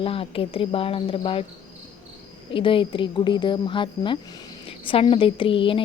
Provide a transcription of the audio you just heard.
ಆಕೈತ್ರಿ. ಭಾಳ ಅಂದ್ರೆ ಭಾಳ ಇದು ಐತ್ರಿ ಗುಡಿದು ಮಹಾತ್ಮೆ. ಸಣ್ಣದೈತ್ರಿ. ಏನೇ.